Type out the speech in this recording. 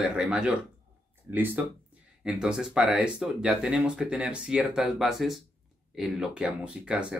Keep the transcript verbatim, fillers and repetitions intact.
De re mayor. ¿Listo? Entonces para esto ya tenemos que tener ciertas bases en lo que a música se